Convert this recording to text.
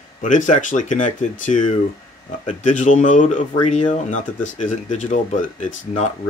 But it's actually connected to a digital mode of radio. Not that this isn't digital, but it's not